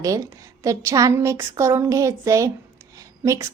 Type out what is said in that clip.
लागेल. तर छान मिक्स करून घ्यायचं आहे. मिक्स.